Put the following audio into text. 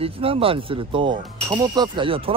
1ナンバーにすると貨物扱い、要はトラ